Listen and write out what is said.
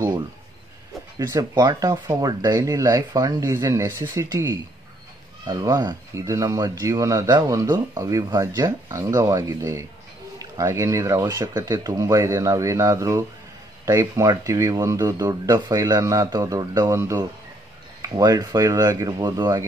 School. It's a part of our daily life and is a necessity, ಅಲ್ವಾ? ಇದು ನಮ್ಮ ಜೀವನದ ಒಂದು ಅವಿಭಾಜ್ಯ ಅಂಗವಾಗಿದೆ. ಹಾಗೇನೆ ಇದರ ಅವಶ್ಯಕತೆ ತುಂಬ ಇದೆ. ನಾವೇನಾದರೂ ಟೈಪ್ ಮಾಡ್ತೀವಿ ಒಂದು ದೊಡ್ಡ ಫೈಲನ್ನು ಅಥವಾ ದೊಡ್ಡ ಒಂದು ವರ್ಡ್ ಫೈಲ್ ಆಗಿರ್ಬೋದು, ಹಾಗೆ.